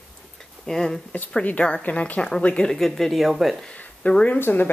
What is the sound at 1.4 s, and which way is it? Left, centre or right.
A woman's voice, left.